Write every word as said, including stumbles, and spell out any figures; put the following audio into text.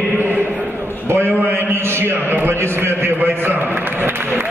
Боевая ничья. Аплодисменты бойцам.